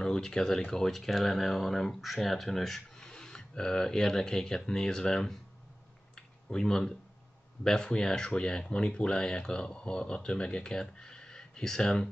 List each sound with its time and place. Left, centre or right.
0.0 s speech: centre
3.0 s speech: centre
6.1 s a sound: centre
7.6 s speech: centre